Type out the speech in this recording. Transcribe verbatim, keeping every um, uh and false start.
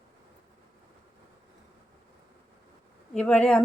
এবারে আমি।